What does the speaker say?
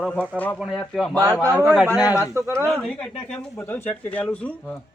કરવા પણ યાર ત્યાં અમારા વાયર બહાર તો આવો, મારે વાત કાઢી નાખ્યા તો કરો. ના, નહીં કાઢી નાખ્યા, હું બધાનું સેટ કરી આલું છું. હા.